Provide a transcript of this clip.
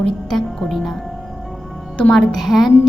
পরিত্যাগ করি না। তোমার ধ্যান।